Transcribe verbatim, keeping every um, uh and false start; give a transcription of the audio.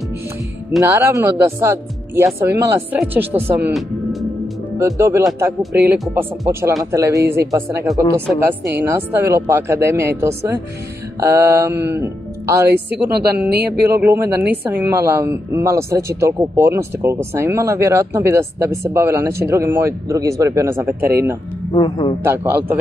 Naravno da sad, ja sam imala sreće što sam dobila takvu priliku, pa sam počela na televiziji, pa se nekako to sve kasnije i nastavilo, pa akademija i to sve. Um, ali sigurno da nije bilo glume, da nisam imala malo sreće i toliko upornosti koliko sam imala, vjerojatno bi da, da bi se bavila nečim drugim. Moj drugi izbor je bio, ne znam, veterina. Mhm. Tako, ali to.